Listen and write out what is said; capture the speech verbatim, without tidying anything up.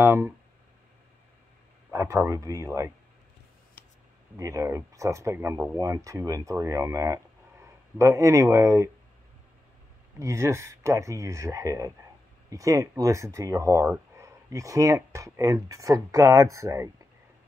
Um, I'd probably be like, you know, suspect number one, two, and three on that. But anyway, you just got to use your head. You can't listen to your heart. You can't, and for God's sake,